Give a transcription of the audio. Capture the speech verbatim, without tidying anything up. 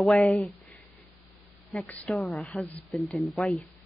Away. Next door, a husband and wife.